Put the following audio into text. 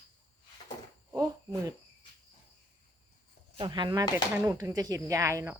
โอ้มืด ต้องหันมาแต่ทางนู้นถึงจะเห็นยายเนาะ